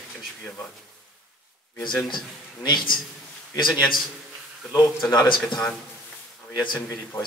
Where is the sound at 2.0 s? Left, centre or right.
Left.